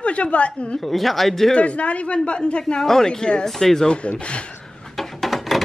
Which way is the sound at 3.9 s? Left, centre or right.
Left.